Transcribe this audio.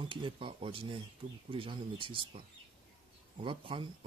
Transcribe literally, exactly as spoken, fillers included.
Qui n'est pas ordinaire, que beaucoup de gens ne maîtrisent pas. On va prendre.